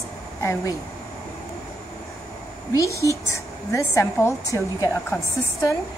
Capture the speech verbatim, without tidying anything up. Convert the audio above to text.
and weigh. Reheat this sample till you get a consistent